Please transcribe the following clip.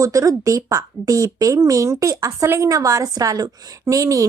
కూతురు దీప. దీపే మీ ఇంటి అసలైన వారసురాలు. నేను.